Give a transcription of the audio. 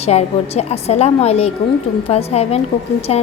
Share করছি। আসসালামু আলাইকুম, টুম্পাস হ্যাভেন কুকিং channel.